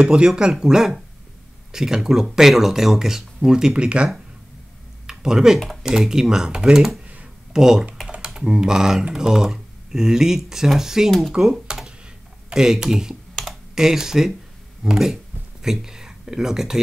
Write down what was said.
He podido calcular, si calculo, pero lo tengo que multiplicar por b, x más b por valor lista 5, x, s, b. En fin, lo que estoy